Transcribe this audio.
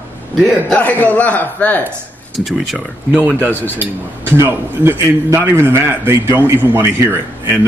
Yeah, I ain't gonna lie, facts. To each other. No one does this anymore. No, and not even that. They don't even want to hear it. And